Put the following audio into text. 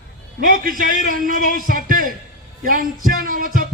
लोकशाहीर अण्णाभाऊ साठे यांच्या नावाचा.